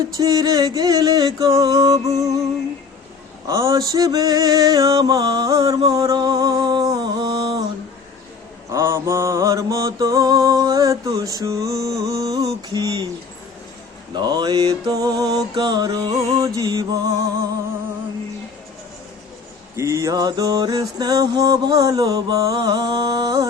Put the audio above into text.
ছিঁড়ে গেলে কবু আসবে আমার মরণ, আমার মতো এত সুখী নয় তো কারো জীবন। কি আদর স্নেহ ভালোবাসা।